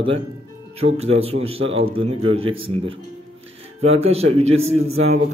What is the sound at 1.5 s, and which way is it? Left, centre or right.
Speech, right.